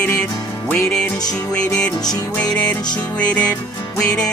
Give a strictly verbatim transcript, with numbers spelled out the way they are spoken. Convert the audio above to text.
Waited and she waited and she waited and she waited, waited.